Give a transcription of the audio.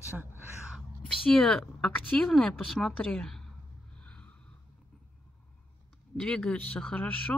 Все активные, посмотри. Двигаются хорошо.